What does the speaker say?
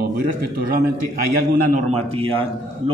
Muy respetuosamente, ¿hay alguna normatividad?